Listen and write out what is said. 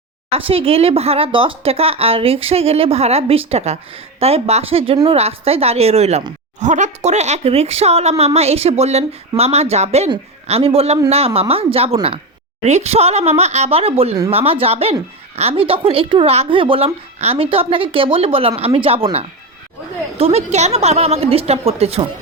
বাসে গেলে ভাড়া 10 টাকা আর রিক্সায় গেলে ভাড়া 20 টাকা। তাই বাসের জন্য রাস্তায় দাঁড়িয়ে রইলাম। হঠাৎ করে এক রিক্সাওয়ালা মামা এসে বললেন, মামা যাবেন? আমি বললাম, না মামা যাব না। রিক্সাওয়ালা মামা আবারও বললেন, মামা যাবেন? আমি তখন একটু রাগ হয়ে বললাম, আমি তো আপনাকে কেবলই বললাম আমি যাব না, তুমি কেন বারবার আমাকে ডিস্টার্ব করতেছো?